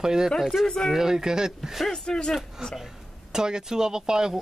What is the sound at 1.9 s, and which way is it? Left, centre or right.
Speech, centre.